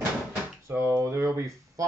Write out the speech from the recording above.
So there will be